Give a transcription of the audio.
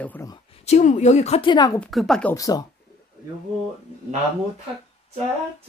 그러면 지금 여기 커튼하고 그밖에 없어. 요거 나무 탁자.